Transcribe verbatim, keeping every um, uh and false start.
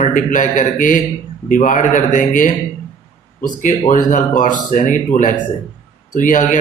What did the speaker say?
Multiply करके divide कर देंगे उसके ओरिजिनल कॉस्ट से, यानी कि टू लाख से। तो ये आ गया।